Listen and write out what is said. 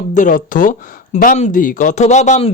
শব্দের অর্থ বাম দিক অথবা বাম।